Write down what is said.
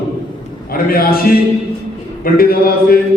आणि मी अशी बंटीदादा असेल.